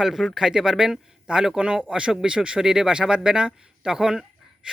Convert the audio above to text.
ফল fruit খাইতে পারবেন, তাহলে কোনো অসুখ বিসুখ শরীরে বাসা বাঁধবে না। তখন।